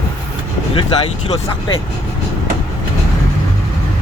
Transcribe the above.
이럴 때 아이 뒤로 싹 빼.